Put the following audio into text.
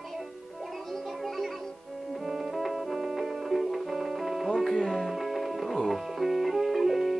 Okay. Ooh.